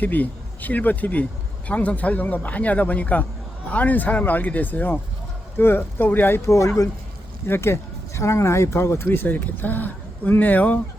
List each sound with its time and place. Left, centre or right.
0.0 s speech: left
6.4 s speech: left